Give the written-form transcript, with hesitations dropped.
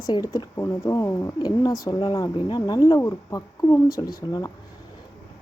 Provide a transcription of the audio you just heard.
எடுத்துகிட்டு போனதும் என்ன சொல்லலாம் அப்படின்னா, நல்ல ஒரு பக்குவம்னு சொல்லலாம்.